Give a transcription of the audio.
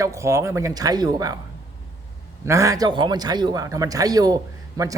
จ้าของมันยังใช้อยู่เปล่า นะฮะเจ้าของมันใช้อยู่เปล่าถ้ามันใช้อยู่มัน